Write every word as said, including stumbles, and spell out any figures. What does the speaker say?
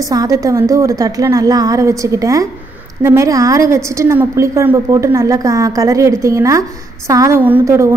சாதத்தை வந்து ஒரு தட்டில் நல்லா ஆற வச்சுக்கிட்டேன். இந்த மாதிரி ஆற வச்சுட்டு நம்ம புளிக்குழம்பு போட்டு நல்லா க கலரி எடுத்திங்கன்னா சாதம் ஒன்றுத்தோட.